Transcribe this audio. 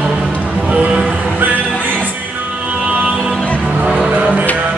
Por tu bendición. Ahora te